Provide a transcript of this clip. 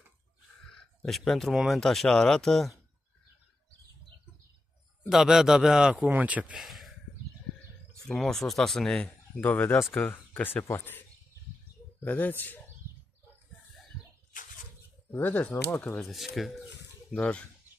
Deci pentru moment așa arată. De-abia, de-abia acum începe. Frumosul ăsta să ne dovedească că se poate. Vedeți? Vedeți, normal că vedeți că doar.